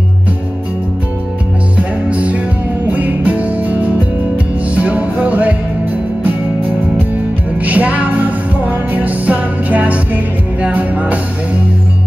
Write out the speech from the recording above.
I spent 2 weeks in Silver Lake, the California sun cascading down my face.